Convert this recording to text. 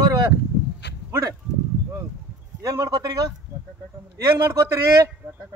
ಬಿಡ್ರಿ. ಏನ್ ಮಾಡ್ಕೋತೀರಿ ಈಗ? ಏನ್ ಮಾಡ್ಕೋತೀರಿ?